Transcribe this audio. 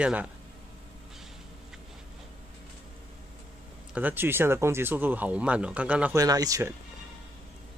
了。可他巨象的攻击速度好慢哦，刚刚他挥那一拳。